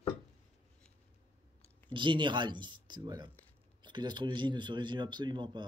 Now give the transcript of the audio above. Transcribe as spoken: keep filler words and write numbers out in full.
Généraliste, voilà. Parce que l'astrologie ne se résume absolument pas.